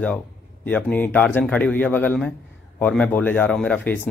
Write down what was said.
जाओ। ये अपनी टार्जन खड़ी हुई है बगल में और मैं बोले जा रहा हूँ, मेरा फेस।